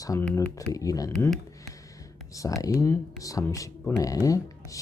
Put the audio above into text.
3루트 2는 사인 30분의